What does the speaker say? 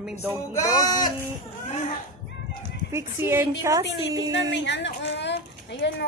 Aming doggy doggy. Pixie and Hindi mo Cassie. tinitignan, may ano oh. Ayan.